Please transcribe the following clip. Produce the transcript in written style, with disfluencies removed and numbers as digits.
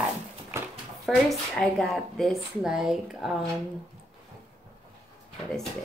First, I got this like, what is this?